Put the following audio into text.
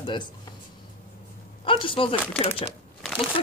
This. Oh, it just smells like potato chip. Looks like